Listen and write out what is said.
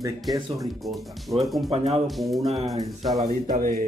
De queso ricota. Lo he acompañado con una ensaladita de